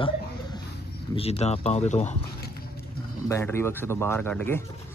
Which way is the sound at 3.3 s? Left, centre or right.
Centre.